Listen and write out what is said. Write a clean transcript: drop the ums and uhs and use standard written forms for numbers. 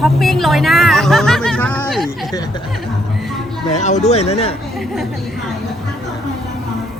ท็อปปิ้งโรยหน้า อ๋อไม่ใช่ แหมเอาด้วยนะเนี่ย ไทยและครั้งต่อไปนะคะ